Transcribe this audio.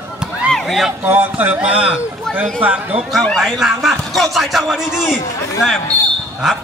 เรียบก่อนเสิร์ฟมาเติมฝากยกเข้าไหลหลังมาก็ใส่จังหวะนี้ที่แต้มครับ